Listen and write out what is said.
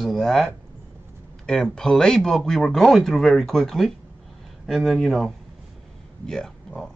Of that. And playbook we were going through very quickly. And then, you know, yeah.